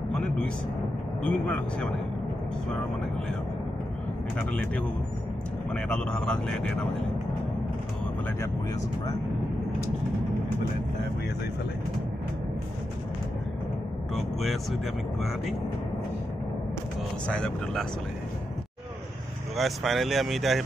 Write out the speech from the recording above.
মানে 2 মিনিটমান ৰখিছে, মানে আৰু মানে গ'লে আৰু এই তাতে লেটেই হৈ গ'ল। মানে 1 বজাত অহা কথা আছিলে, 1:30 বাজিলে। তো এইফালে এতিয়া পৰি আছোঁ পূৰা, এইফালে তাই পৰি আছে এইফালে। তো গৈ আছোঁ এতিয়া আমি গুৱাহাটী। তো চাই যাম ভিডিঅ' লাষ্টলৈ। তো গাইজ, ফাইনেলি আমি এতিয়া আহি।